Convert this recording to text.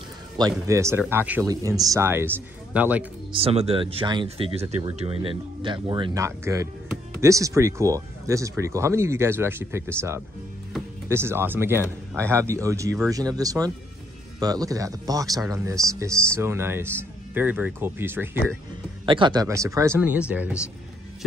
Like this that are actually in size, not like some of the giant figures that they were doing and that were not good. This is pretty cool. This is pretty cool. How many of you guys would actually pick this up? This is awesome. Again, I have the OG version of this one, but look at that. The box art on this is so nice. Very, very cool piece right here. I caught that by surprise. How many is there? There's